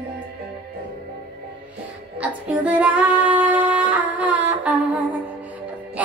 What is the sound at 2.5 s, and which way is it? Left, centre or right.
Female singing, centre.